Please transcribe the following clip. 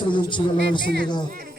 నుంచి వెళ్ళవలసిందిగా.